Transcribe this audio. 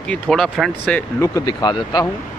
की थोड़ा फ्रंट से लुक दिखा देता हूँ।